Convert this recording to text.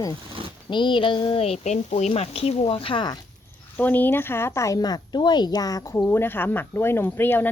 นี่เลยเป็นปุ๋ยหมักขี้วัวค่ะ ตัวนี้นะคะต่ายหมักด้วยยาคูนะคะ หมักด้วยนมเปรี้ยว